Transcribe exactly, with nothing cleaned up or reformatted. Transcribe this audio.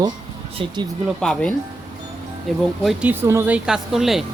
সেই টিপসগুলো পাবেন এবং ওই টিপস অনুযায়ী কাজ করলে।